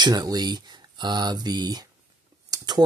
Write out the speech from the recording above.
Fortunately, the